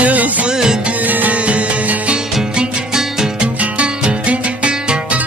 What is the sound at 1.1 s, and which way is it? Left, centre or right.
Music, right.